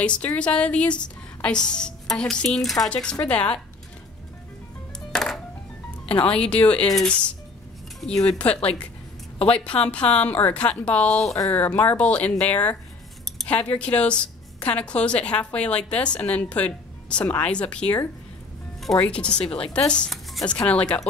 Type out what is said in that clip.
Oysters out of these. I have seen projects for that. And all you do is you would put like a white pom-pom or a cotton ball or a marble in there, have your kiddos kind of close it halfway like this, and then put some eyes up here. Or you could just leave it like this. That's kind of like an